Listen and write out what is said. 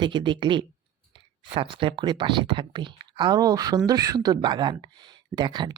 থেকে দেখলে সাবস্ক্রাইব করে পাশে থাকবে আরও সুন্দর সুন্দর বাগান দেখার।